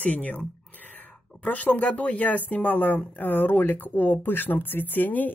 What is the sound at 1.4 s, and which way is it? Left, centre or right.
Speech, left.